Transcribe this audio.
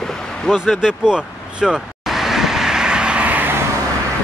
Возле депо. Все.